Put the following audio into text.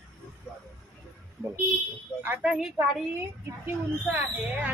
आता ही गाडी इतकी उंच आहे.